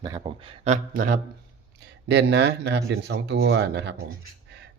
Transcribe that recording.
นะครับผมอ่ะนะครับ เด่นนะครับเด่น 2 ตัวนะครับผม